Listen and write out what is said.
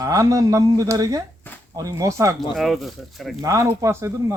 ನಾನು ನಂಬಿದವರಿಗೆ ಅವ್ರಿಗೆ ಮೋಸ ಆಗ್ಬಾರ್ದು. ಹೌದು ಸರ್, ಕರೆಕ್ಟ್. ನಾನು ಉಪವಾಸ ಇದ್ರು.